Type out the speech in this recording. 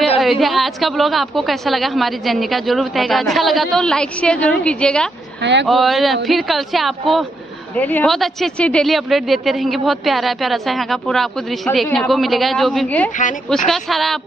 अयोध्या। आज का ब्लॉग आपको कैसा लगा हमारी जर्नी का जरूर बताइएगा। अच्छा लगा तो लाइक शेयर जरूर कीजिएगा। और फिर कल से आपको बहुत अच्छे अच्छे डेली अपडेट देते रहेंगे। बहुत प्यारा प्यारा सा यहाँ का पूरा आपको दृश्य देखने को मिलेगा, जो भी उसका सारा।